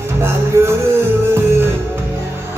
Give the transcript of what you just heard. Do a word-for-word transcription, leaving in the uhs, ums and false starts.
Ben görür müyüm?